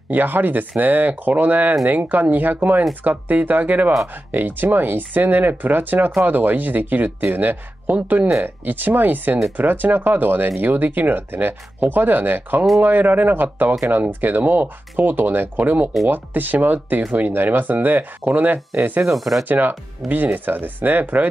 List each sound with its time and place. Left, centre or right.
0.1 s speech: right
17.3 s speech: right
19.1 s speech: centre
19.4 s speech: right
20.0 s speech: centre
20.3 s speech: right